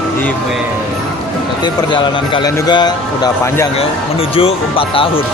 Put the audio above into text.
Email. Berarti perjalanan kalian juga udah panjang ya, menuju 4 tahun.